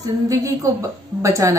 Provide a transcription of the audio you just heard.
जिंदगी को बचाना।